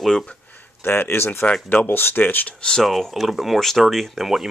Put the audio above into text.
Loop that is in fact double stitched, so a little bit more sturdy than what you